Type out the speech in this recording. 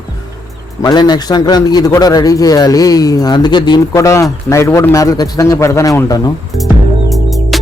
మళ్ళీ నెక్స్ట్ సంక్రాంతికి ఇది కూడా రెడీ చేయాలి. అందుకే దీనికి కూడా నైట్ పూట మేతలు ఖచ్చితంగా పెడతానే ఉంటాను.